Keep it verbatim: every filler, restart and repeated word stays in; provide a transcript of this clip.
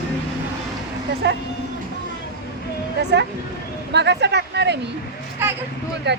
कसं कसं मग असं टाकणार आहे मी. काय? ठीक आहे.